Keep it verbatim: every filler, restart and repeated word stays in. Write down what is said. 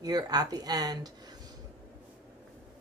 You're at the end.